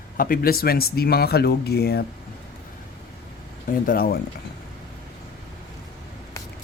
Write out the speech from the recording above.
Happy blessed Wednesday, mga kalugit. Ayun, tanawan niya.